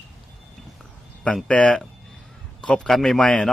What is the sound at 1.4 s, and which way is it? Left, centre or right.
Speech, left.